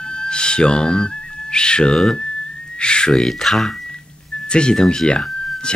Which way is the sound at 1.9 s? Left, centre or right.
Centre.